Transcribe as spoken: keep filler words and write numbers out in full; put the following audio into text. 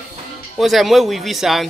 Wo sɛ mo weave saa.